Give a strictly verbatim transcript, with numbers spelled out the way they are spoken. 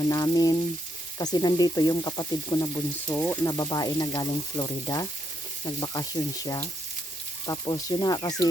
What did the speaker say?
Namin. Kasi nandito yung kapatid ko na bunso, na babae na galing Florida. Nagbakasyon siya. Tapos yun na kasi.